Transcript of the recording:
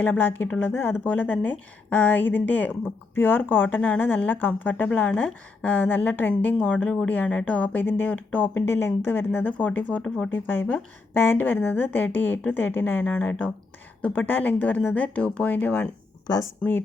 Available ആക്കിയിട്ടുള്ളത്. അതുപോലെ തന്നെ ഇതിന്റെ പ്യുവർ കോട്ടൺ ആണ്, നല്ല കംഫർട്ടബിൾ ആണ്, നല്ല ട്രെൻഡിങ് മോഡൽ കൂടിയാണ് കേട്ടോ. അപ്പോൾ ഇതിന്റെ ഒരു ടോപ്പിന്റെ ലെങ്ത് വരുന്നത് 44 to 45, pant വരുന്നത് 38 to 39 ആണ് കേട്ടോ. ദുപ്പട്ട ലെങ്ത് വരുന്നത് 2.1+ മീറ്റർ.